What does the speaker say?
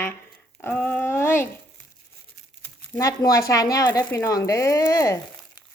โอ้ย นัดนัว Channel เด้อพี่น้องเด้อ